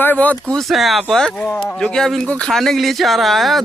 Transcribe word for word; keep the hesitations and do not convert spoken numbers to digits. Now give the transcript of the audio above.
भाई बहुत खुश हैं यहाँ पर, जो कि अब इनको खाने के लिए चाह रहा है।